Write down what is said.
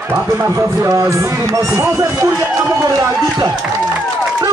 Wapi makofi ya Waziri Moses? Moses Kuria amũgũrĩra ngita.